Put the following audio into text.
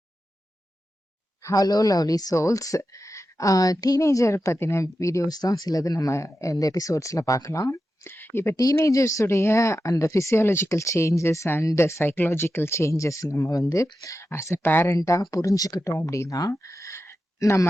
Hello lovely souls. Teenager பற்றின videos தான் சிலது நம்ம இந்த எபிசோட்ஸில் பார்க்கலாம். இப்போ டீனேஜர்ஸுடைய அந்த physiological changes and psychological changes நம்ம வந்து ஆஸ் அ பேரண்ட்டாக புரிஞ்சுக்கிட்டோம் அப்படின்னா, நம்ம